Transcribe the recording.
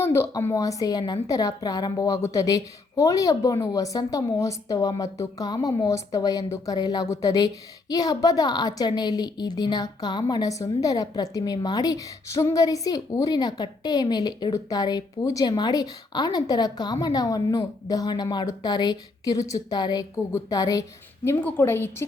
ಒಂದು ಅಮಾವಾಸ್ಯೆಯ ನಂತರ ಪ್ರಾರಂಭವಾಗುತ್ತದೆ. ಹೋಳಿ ಹಬ್ಬವನ್ನು ವಸಂತ ಮಹೋತ್ಸವ ಮತ್ತು ಕಾಮ ಮಹೋತ್ಸವ ಎಂದು ಕರೆಯಲಾಗುತ್ತದೆ. ಈ ಹಬ್ಬದ ಆಚರಣೆಯಲ್ಲಿ ಈ ದಿನ ಕಾಮನ ಸುಂದರ ಪ್ರತಿಮೆ ಮಾಡಿ ಶೃಂಗರಿಸಿ ಊರಿನ ಕಟ್ಟೆಯ ಮೇಲೆ ಇಡುತ್ತಾರೆ. ಪೂಜೆ ಮಾಡಿ ಆನಂತರ ಕಾಮನವನ್ನು ದಹನ ಮಾಡುತ್ತಾರೆ, ಕಿರುಚುತ್ತಾರೆ, ಕೂಗುತ್ತಾರೆ. ನಿಮಗೂ ಕೂಡ ಈ ಚಿಕ್ಕ.